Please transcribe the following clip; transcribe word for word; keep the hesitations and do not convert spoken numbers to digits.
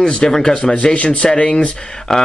Different customization settings. Uh,